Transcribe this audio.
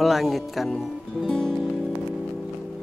Melangitkanmu.